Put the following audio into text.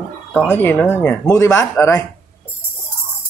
Có gì nữa nhỉ? Multipath ở đây.